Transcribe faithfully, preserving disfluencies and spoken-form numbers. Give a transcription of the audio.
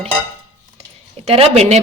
ಈ ಥರ ಬೆಣ್ಣೆ.